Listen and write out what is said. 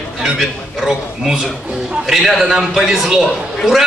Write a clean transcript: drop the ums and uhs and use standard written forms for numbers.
Любит рок-музыку. Ребята, нам повезло. Ура!